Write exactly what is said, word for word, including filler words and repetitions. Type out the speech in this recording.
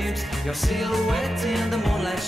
Your silhouette in the moonlight.